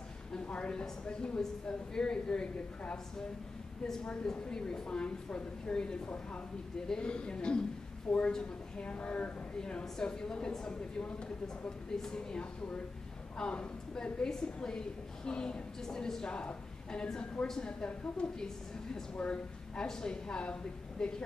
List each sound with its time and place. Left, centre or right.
0.5 s a woman's voice: left
4.0 s a woman's voice: left
6.0 s a woman's voice: left
8.8 s a woman's voice: left; by 12.4 s centre
13.4 s a woman's voice: left